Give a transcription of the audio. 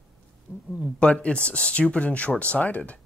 But it's stupid and short-sighted.